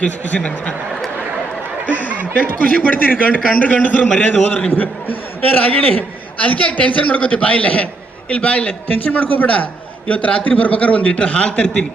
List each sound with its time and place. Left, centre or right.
0.0 s a man's voice: left
2.3 s a man's voice: left